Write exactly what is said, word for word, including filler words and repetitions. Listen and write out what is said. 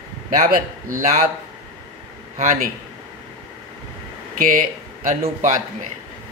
बराबर लाभ हानि के अनुपात में।